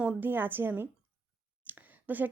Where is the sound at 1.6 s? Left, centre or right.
Right.